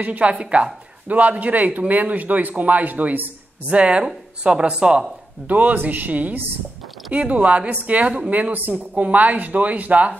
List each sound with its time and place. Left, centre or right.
0.0 s a man's voice: right
5.5 s a man's voice: right